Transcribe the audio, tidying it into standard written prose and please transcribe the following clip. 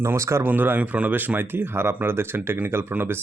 নমস্কার বন্ধুরা, আমি প্রণবেশ মাইতি আর আপনারা দেখছেন টেকনিক্যাল প্রণবেশ।